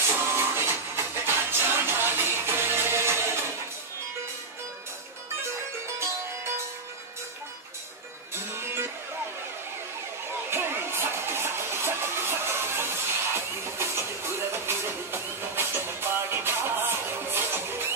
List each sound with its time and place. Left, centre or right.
0.0 s music: right
5.9 s music: right
8.4 s music: right
10.5 s music: right